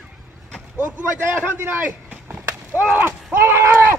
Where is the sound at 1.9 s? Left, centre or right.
Centre.